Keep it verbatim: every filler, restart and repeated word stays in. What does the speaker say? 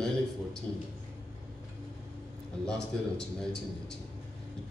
nineteen fourteen and lasted until nineteen eighteen.